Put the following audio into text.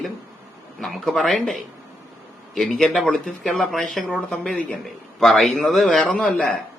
നമുക്ക് പറയണ്ടേ? എനിക്കെന്റെ പൊളിറ്റിക്സ് കേരള പ്രേക്ഷകരോട് സംവേദിക്കണ്ടേ? പറയുന്നത് വേറൊന്നുമല്ല.